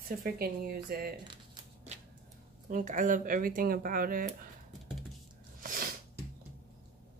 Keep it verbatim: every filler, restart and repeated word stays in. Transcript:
To freaking use it. Like, I love everything about it.